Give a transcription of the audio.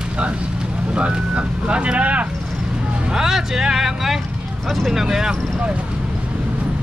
来，来，来一个啊！啊，一个啊，两个，啊，这边两个啊。